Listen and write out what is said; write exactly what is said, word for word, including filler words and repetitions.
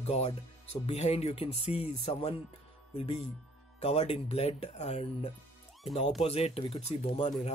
God. So behind you can see someone will be covered in blood, and in the opposite we could see Boman Irani.